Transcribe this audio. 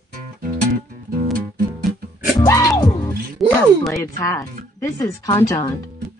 Blades hat. This is content.